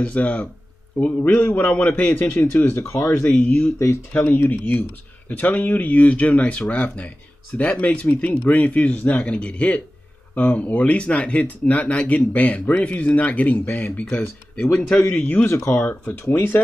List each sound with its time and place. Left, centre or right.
0.0 s speech: left
2.7 s speech: left
3.3 s speech: left
14.8 s speech: centre
15.4 s speech: left
15.9 s speech: left